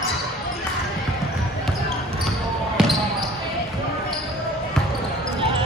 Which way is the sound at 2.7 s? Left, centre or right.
Centre.